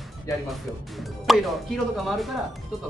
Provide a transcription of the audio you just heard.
やりますよっていうところ。色、黄色とかもあるから、ちょっと。